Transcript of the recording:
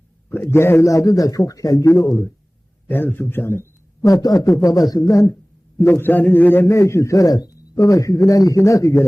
De evladı da çok sevgili olur. Benim sultanım. Artık babasından noksanını öğrenmek için sorar. Baba şu filan işi nasıl görer?